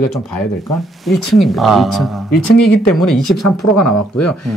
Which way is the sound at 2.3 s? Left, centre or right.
Left.